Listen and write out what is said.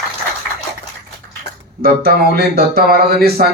दत्ता माऊली, दत्ता महाराजांनी.